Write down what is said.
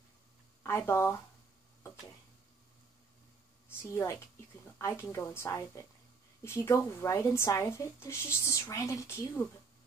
Eyeball. Okay. See, like, I can go inside of it. If you go right inside of it, there's just this random cube.